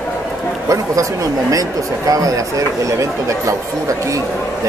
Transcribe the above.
Bueno, pues hace unos momentos se acaba de hacer el evento de clausura aquí.